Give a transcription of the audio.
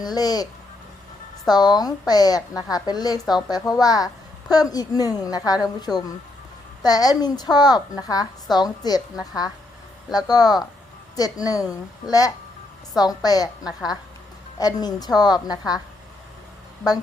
เลข 28 นะคะ เป็นเลข 28 เพราะว่าเพิ่มอีก 1 นะคะท่านผู้ชม แต่แอดมินชอบนะคะ 27 นะคะ แล้วก็ 71 และ 28 นะคะ แอดมินชอบนะคะ บาง